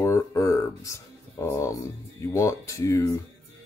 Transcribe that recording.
Herbs. You want to